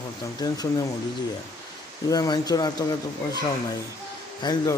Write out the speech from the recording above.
করতাম, টেনশনে মরি যিয়ার। ইবা মানষর আতো ঘাতো পয়সাও নাই। কাইল।